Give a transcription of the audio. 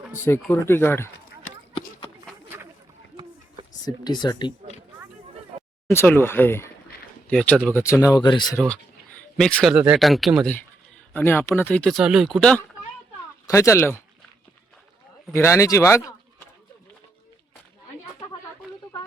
Security guard सेफ्टीसाठी चालू आहे. याच्यात बघा, चुना वगैरे सर्व मिक्स करतात या टांकीमध्ये. आणि आपण आता इथे चालू आहे. कुठं काय चाललं? राणीची बाग.